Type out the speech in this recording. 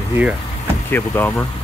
Here at Cable Dahmer.